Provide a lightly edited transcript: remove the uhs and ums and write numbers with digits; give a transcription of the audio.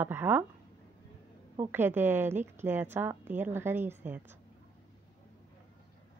4، وكذلك 3 ديال الغريسات.